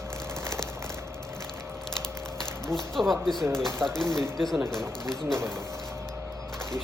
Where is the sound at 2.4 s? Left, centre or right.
Centre.